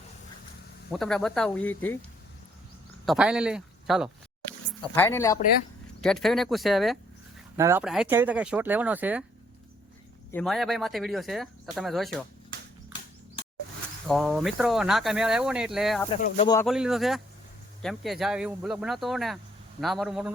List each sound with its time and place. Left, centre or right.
0.9 s speech: centre
3.1 s speech: centre
10.3 s speech: centre
14.1 s speech: centre
16.0 s speech: left
16.6 s speech: centre